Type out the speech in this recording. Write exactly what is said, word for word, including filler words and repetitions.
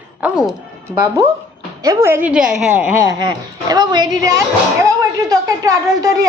আবু বাবু, এবু এডিটে আয়। হ্যাঁ হ্যাঁ হ্যাঁ, এ বাবু এডিটে আয়। এ বাবু একটু তোকে একটু আদল তরি।